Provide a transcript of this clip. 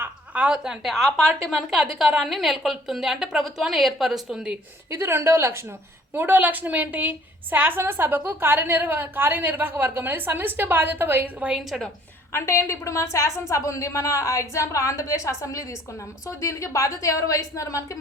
అంటే ఆ పార్టీ మనకి అధికారాన్ని నెలకొల్పుతుంది, అంటే ప్రభుత్వాన్ని ఏర్పరుస్తుంది. ఇది రెండవ లక్షణం. మూడో లక్షణం ఏంటి? శాసనసభకు కార్యనిర్వాహక వర్గం అనేది సమిష్టి బాధ్యత వహించడం. అంటే ఏంటి? ఇప్పుడు మన శాసనసభ ఉంది, మన ఎగ్జాంపుల్ ఆంధ్రప్రదేశ్ అసెంబ్లీ తీసుకున్నాము. సో దీనికి బాధ్యత ఎవరు వహిస్తున్నారు? మనకి?